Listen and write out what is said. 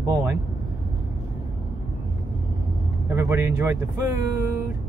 Bowling. Everybody enjoyed the food.